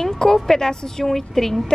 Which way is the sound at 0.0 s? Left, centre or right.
Centre.